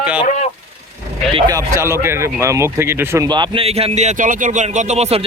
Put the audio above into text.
Pick up চালকের মুখ থেকে একটু শুনবো। আপনি এখান দিয়ে চলাচল করেন কত বছর?